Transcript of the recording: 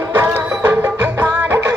Gopala.